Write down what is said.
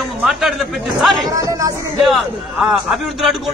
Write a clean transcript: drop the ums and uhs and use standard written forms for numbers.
మాట్లాడిన ప్రతిసారి అభివృద్ధిని అడ్డుకుంటున్నారు.